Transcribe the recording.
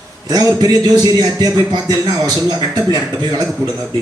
ஏதாவது ஒரு பெரிய ஜோசியர் யார்ட்டையா போய் பார்த்தேன்னா அவ சொல்லுவா, ரெட்டை பிள்ளையார்கிட்ட போய் விளக்கு போடுங்க அப்படின்னு.